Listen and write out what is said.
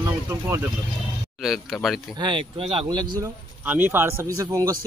নাম উত্তম কুমার দেবনাথ। বাড়িতে? হ্যাঁ, একটু আগে আগুন লাগছিল। আমি ফায়ার সার্ভিসে ফোন করছি।